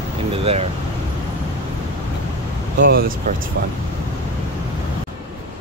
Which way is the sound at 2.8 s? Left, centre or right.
Right.